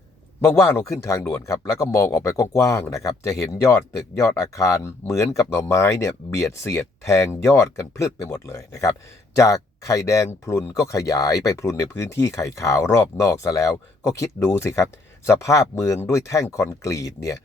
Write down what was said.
ว่างๆเราขึ้นทางด่วนครับแล้วก็มองออกไปกว้างๆนะครับจะเห็นยอดตึกยอดอาคารเหมือนกับหน่อไม้เนี่ยเบียดเสียดแทงยอดกันพลึดไปหมดเลยนะครับจากไข่แดงพรุนก็ขยายไปพรุนในพื้นที่ไข่ขาวรอบนอกซะแล้ว ก็คิดดูสิครับ สภาพเมืองด้วยแท่งคอนกรีตเนี่ย